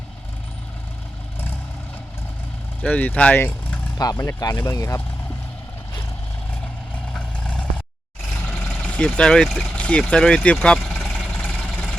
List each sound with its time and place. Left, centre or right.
2.8 s speech: left
3.3 s vehicle: left
3.9 s speech: left
4.7 s speech: left
7.1 s vehicle: centre
8.4 s vehicle: left
8.7 s speech: centre
9.7 s vehicle: centre
10.1 s speech: centre
10.9 s vehicle: centre